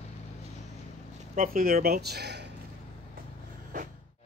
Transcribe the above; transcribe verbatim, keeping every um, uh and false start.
Roughly thereabouts.